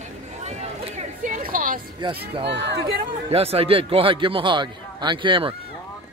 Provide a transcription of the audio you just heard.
Santa Claus. Yes, Dolly. Did you get him? Yes, I did. Go ahead, give him a hug on camera.